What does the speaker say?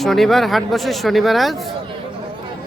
শনিবার হাট বসে, শনিবার আজ।